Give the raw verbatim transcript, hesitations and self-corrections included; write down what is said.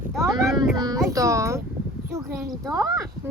Дома? Мгм, да. Шукрин дома?